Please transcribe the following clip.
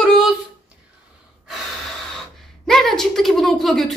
Nereden çıktı ki bunu okula götür?